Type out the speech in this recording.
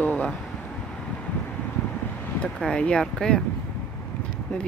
Такая яркая.